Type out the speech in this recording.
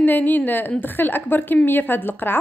انني ندخل أكبر كمية في هذه القرعة.